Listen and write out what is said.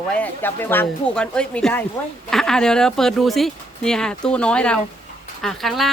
ไว้อะจะไปวางคู่กันเอ้ยไม่ได้เว้ย อ่ะเดี๋ยวเปิดดูสินี่ค่ะ ตู้น้อยเรา อ่ะข้างล่าง